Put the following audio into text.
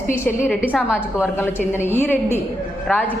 Especially Reddy సామాజిక వర్గంలో చెందిన ఈ రెడ్డి రాజకీయ.